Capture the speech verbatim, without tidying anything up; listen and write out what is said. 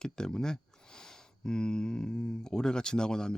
때문에 음, 올해가 지나고 나면.